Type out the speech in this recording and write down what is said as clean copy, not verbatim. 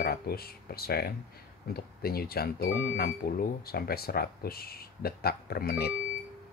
100%. Untuk denyut jantung 60 sampai 100 detak per menit.